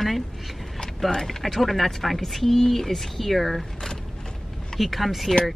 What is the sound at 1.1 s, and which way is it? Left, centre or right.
Speech, centre.